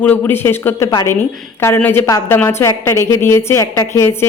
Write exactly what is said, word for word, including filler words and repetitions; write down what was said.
পুরোপুরি শেষ করতে পারেনি, কারণ ওই যে পাবদা মাছও একটা রেখে দিয়েছে, একটা খেয়েছে।